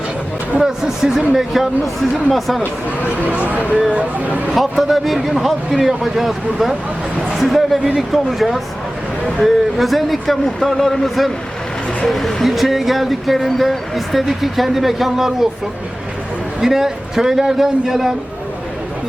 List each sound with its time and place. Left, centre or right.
0.6 s a man's voice: centre
3.2 s speech: right
4.8 s speech: centre
16.6 s a man's voice: centre